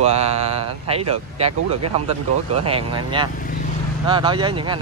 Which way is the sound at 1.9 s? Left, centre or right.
Right.